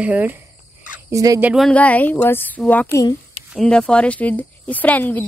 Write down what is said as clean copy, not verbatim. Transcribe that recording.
I heard is like that one guy was walking in the forest with his friend with.